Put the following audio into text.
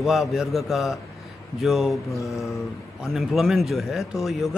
युवा वर्ग का जो अनएम्प्लॉयमेंट जो है, तो योगा।